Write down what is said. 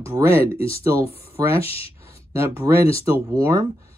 Bread is still fresh. That bread is still warm.